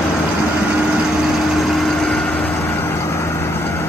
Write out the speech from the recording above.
(no speech)